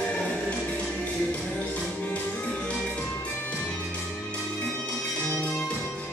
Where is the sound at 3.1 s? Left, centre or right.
Left.